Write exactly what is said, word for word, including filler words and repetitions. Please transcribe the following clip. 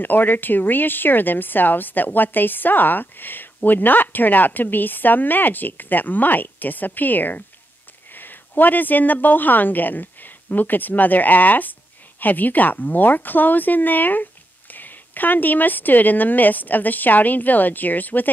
Order to reassure themselves that what they saw would not turn out to be some magic that might disappear. "What is in the bohangan?" Mukit's mother asked. "Have you got more clothes in there?" Kandima stood in the midst of the shouting villagers with a